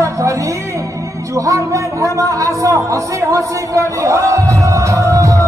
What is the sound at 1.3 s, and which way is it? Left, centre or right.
Speech, right.